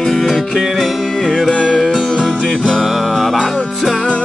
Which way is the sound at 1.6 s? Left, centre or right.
Centre.